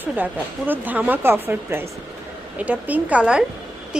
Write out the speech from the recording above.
টাকা, পুরো ধামাকা অফার প্রাইস। এটা পিঙ্ক কালার।